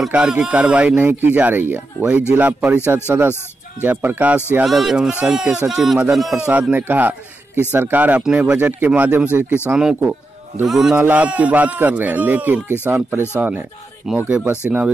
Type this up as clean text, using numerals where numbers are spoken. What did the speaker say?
प्रकार की कार्रवाई नहीं की जा रही है। वहीं जिला परिषद सदस्य जयप्रकाश यादव एवं संघ के सचिव मदन प्रसाद ने कहा कि सरकार अपने बजट के माध्यम से किसानों को दोगुना लाभ की बात कर रहे हैं, लेकिन किसान परेशान है। मौके पर सिन्हा।